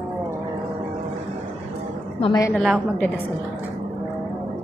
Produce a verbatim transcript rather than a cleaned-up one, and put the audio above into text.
Mamaya na lang ako magdadasal.